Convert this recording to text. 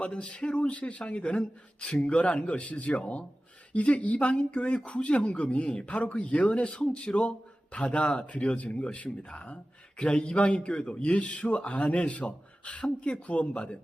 받은 새로운 세상이 되는 증거라는 것이죠. 이제 이방인 교회의 구제헌금이 바로 그 예언의 성취로 받아들여지는 것입니다. 그래야 이방인 교회도 예수 안에서 함께 구원받은